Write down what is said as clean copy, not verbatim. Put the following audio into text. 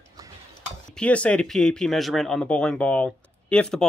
PSA to PAP measurement on the bowling ball. If the ball